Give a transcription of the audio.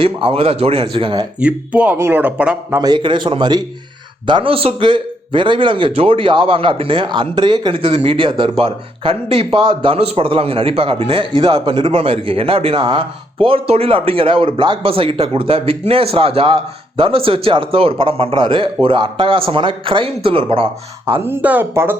அவங்க தான் ஜோடி நடிச்சிருக்காங்க. இப்போ அவங்களோட படம் நம்ம ஏற்கனவே சொன்ன மாதிரி தனுஷுக்கு விரைவில் அவங்க ஜோடி ஆவாங்க அப்படின்னு அன்றையே கணித்தது மீடியா தர்பார். கண்டிப்பாக தனுஷ் படத்தில் அவங்க நடிப்பாங்க அப்படின்னு இது இப்போ நிரூபணமாக இருக்குது. என்ன அப்படின்னா, போர் தொழில் அப்படிங்கிற ஒரு பிளாக் பஸ்ஸை கிட்ட கொடுத்த விக்னேஷ் ராஜா தனுஷ் வச்சு அடுத்த ஒரு படம் பண்ணுறாரு. ஒரு அட்டகாசமான கிரைம் த்ரில்லர் படம். அந்த படத்தை